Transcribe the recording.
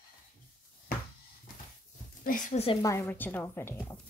This was in my original video.